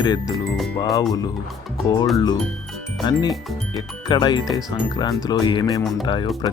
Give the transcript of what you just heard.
ఎద్దులు, బావులు, కోళ్ళు అన్నీ ఎక్కడైతే సంక్రాంతిలో ఏమేమి ఉంటాయో.